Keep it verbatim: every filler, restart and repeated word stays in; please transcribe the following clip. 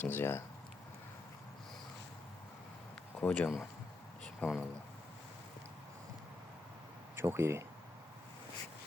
Ya? Kocaman. Sübhanallah. Çok iri.